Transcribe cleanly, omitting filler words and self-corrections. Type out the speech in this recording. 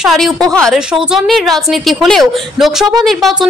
শাড়ি উপহার সৌজন্যের রাজনীতি হলেও লোকসভা নির্বাচন।